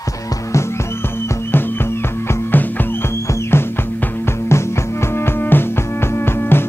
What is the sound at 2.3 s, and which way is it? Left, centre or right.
Music, left.